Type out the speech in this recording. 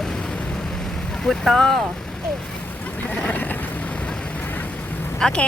พุทโต โอเค